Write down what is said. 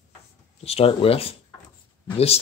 To start with, this